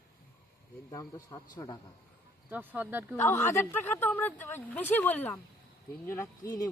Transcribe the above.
এর দাম তো 700 টাকা। তো সর্দারকে তাও 1000 টাকা তো আমরা বেশি বললাম। তিনজনা কি নেব?